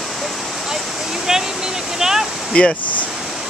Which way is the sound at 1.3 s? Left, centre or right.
Centre.